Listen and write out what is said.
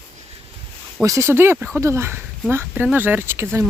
Ось і сюди я приходила на тренажерчики займатися.